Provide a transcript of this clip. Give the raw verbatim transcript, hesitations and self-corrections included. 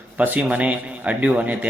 પછી મને અડ્યો અને.